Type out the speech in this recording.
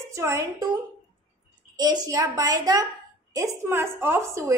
Joined to Asia by the Isthmus of Suez.